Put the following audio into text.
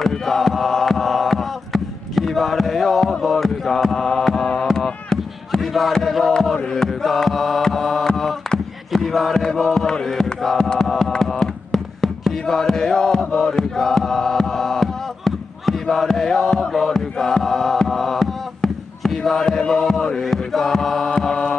ルカ、気張れよボルカ、気張れボルカ、気張れボルカ、気張れよボルカ、気張れよボルカ、気張れボルカ。